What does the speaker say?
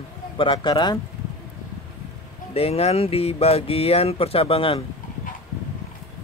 Perakaran dengan di bagian percabangan.